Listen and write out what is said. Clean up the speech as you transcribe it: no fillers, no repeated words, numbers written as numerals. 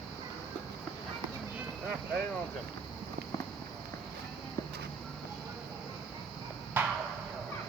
Heh, alacağım.